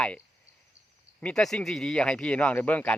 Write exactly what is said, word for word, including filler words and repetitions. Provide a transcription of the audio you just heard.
มีแต่สิ่งที่ดีอยากให้พี่น้องได้เบิ่งกัน